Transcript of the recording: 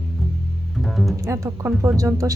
এতক্ষণ পর্যন্ত।